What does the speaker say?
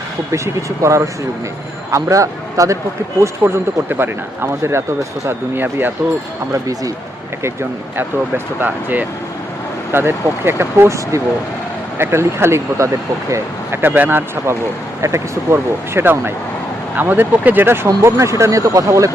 খুব বেশি কিছু করারও সুযোগ নেই। আমরা তাদের পক্ষে পোস্ট পর্যন্ত করতে পারি না। আমাদের এত ব্যস্ততা, দুনিয়াবি এত আমরা বিজি, এক একজন এত ব্যস্ততা যে তাদের পক্ষে একটা পোস্ট দিব, একটা লেখা লিখবো তাদের পক্ষে, একটা ব্যানার ছাপাবো, একটা কিছু করব, সেটাও নাই। আমাদের পক্ষে যেটা সম্ভব না সেটা নিয়ে তো কথা বলে।